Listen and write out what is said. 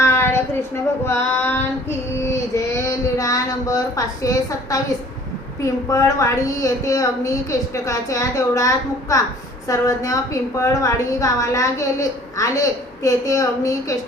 कृष्ण भगवान की जय. लीळा नंबर 527. पिंपळवाडी येथे अग्निकेष्टकाच्या देवळात मुक्काम. सर्वज्ञ पिंपळवाडी गावाला गेले आले. तेथे अग्निकेष्ट.